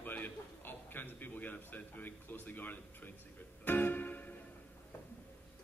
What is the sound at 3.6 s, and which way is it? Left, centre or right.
Music, left.